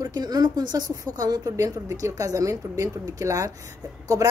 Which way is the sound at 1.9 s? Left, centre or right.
Right.